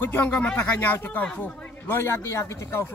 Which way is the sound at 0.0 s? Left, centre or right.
Left.